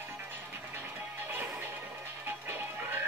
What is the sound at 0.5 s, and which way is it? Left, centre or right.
Music, right.